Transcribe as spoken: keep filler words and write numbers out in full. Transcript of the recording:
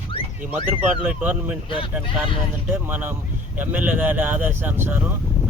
ఈ మద్దూరుపాడులో ఈ టోర్నమెంట్ పెట్టడానికి కారణం ఏంటంటే, మన ఎమ్మెల్యే గారి ఆదేశానుసారం.